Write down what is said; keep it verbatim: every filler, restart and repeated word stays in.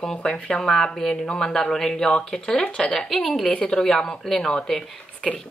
Comunque è infiammabile, di non mandarlo negli occhi, eccetera eccetera. In inglese troviamo le note scritte.